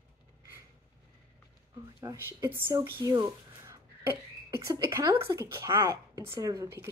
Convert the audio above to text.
Oh my gosh, it's so cute. Except it kind of looks like a cat instead of a Pikachu.